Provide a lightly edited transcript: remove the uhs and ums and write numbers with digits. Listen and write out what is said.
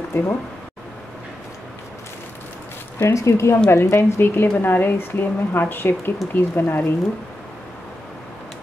सकते हो। फ्रेंड्स, क्योंकि हम वैलेंटाइंस डे के लिए बना रहे हैं इसलिए मैं हार्ट शेप के कुकीज़ बना रही हूँ।